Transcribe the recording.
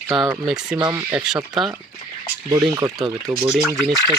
Maximum এক সপ্তাহ boarding করতে হবে। তো বোর্ডিং জিনিসটা